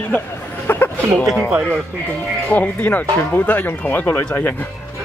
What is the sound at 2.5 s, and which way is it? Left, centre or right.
Speech, left.